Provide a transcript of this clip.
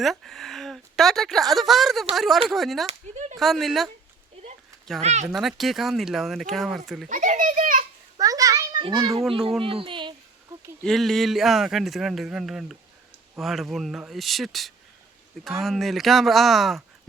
ಟಾಟಾ ಅದು ಬಾರದು ಬಾರಿ ವಾಡಕ್ಕೆ ಬಂದಿನ ಕಾಣಿಲ್ಲ ಯಾರು ನನಕ್ಕೆ ಕಾಣಿಲ್ಲ ಅವನ ಕ್ಯಾಮರದಲ್ಲಿ. ಉಂಡು ಉಂಡು ಉಂಡು. ಎಲ್ಲಿ ಎಲ್ಲಿ? ಹಾಂ, ಖಂಡಿತ ಕಂಡು ಕಂಡು ಕಂಡು. ವಾಡ ಬುಣ್ಣ ಶಿಟ್, ಕಾಣಿಲ್ಲ ಕ್ಯಾಮ್ರಾ. ಹಾಂ.